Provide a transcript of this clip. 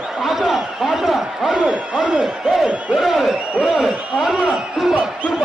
ஆச்சா ஆச்சா, அருமை அருமை. ஏய், ஒரு ஆளு ஒரு ஆளு, அருமை, சூப்பர் சூப்பர்.